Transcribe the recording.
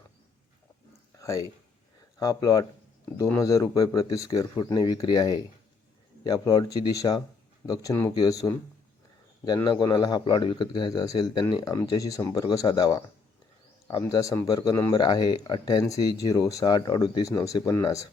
आहे. हा प्लॉट 2000 रुपये प्रति स्क्वेअर फूटने विक्री आहे. या प्लॉटची दिशा दक्षिणमुखी असून ज्यांना कोणाला हा प्लॉट विकत घ्यायचा असेल त्यांनी आमच्याशी संपर्क साधावा. आमचा संपर्क नंबर आहे 8806038950.